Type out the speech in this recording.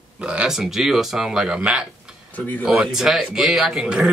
a SMG or something, like a Mac or a Tech. Yeah, I can.